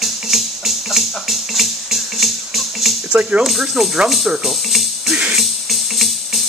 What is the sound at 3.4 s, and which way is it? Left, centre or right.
Speech, centre.